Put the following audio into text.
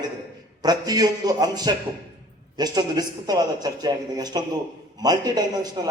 ಮಾಡಿದ್ರೆ ಪ್ರತಿಯೊಂದು ಅಂಶಕ್ಕೂ ಎಷ್ಟೊಂದು ವಿಸ್ತೃತವಾದ ಚರ್ಚೆ ಆಗಿದೆ, ಎಷ್ಟೊಂದು ಮಲ್ಟಿ ಡೈಮೆನ್ಷನಲ್.